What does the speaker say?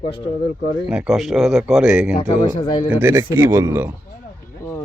কষ্ট বদল করে। না, কষ্ট হয়তো করে, কিন্তু টাকা পয়সা যাইলে কিন্তু এটা কি বললো?